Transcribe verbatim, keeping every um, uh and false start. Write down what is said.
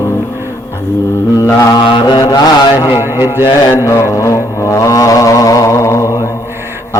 আল্লাহর রাহে যেন হয়।